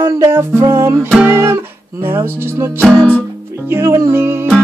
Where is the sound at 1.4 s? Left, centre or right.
Right.